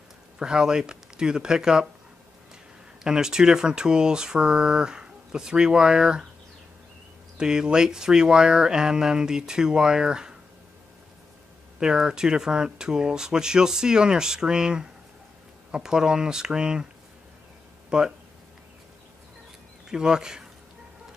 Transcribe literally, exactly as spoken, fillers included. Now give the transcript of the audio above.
for how they do the pickup. And there's two different tools for the three wire, the late three wire, and then the two wire. There are two different tools, which you'll see on your screen. I'll put on the screen. But if you look,